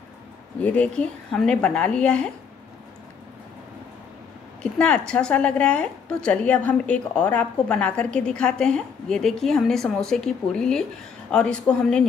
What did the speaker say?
ये देखिए हमने बना लिया है, कितना अच्छा सा लग रहा है। तो चलिए अब हम एक और आपको बना करके दिखाते हैं। ये देखिए हमने समोसे की पूड़ी ली और इसको हमने।